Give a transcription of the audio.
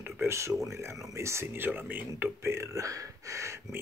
Persone le hanno messe in isolamento per